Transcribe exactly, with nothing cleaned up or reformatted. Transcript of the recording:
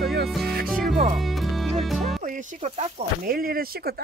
이거 싹 실고 이걸 전부 이거 씻고 닦고 매일 이래 씻고 닦고.